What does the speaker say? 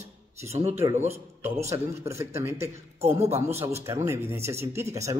Si son nutriólogos, todos sabemos perfectamente cómo vamos a buscar una evidencia científica.